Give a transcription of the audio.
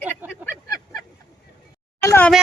ચાલો હવે.